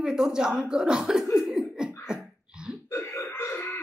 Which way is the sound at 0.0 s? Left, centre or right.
Centre.